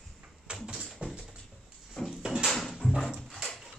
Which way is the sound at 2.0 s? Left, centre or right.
Centre.